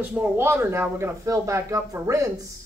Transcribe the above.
There's more water now. We're going to fill back up for rinse.